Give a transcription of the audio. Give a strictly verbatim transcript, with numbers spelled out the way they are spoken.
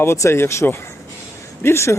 А оце, якщо більше.